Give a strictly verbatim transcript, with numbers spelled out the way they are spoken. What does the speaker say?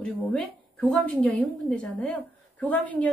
우리 몸에 교감신경이 흥분되잖아요. 교감신경.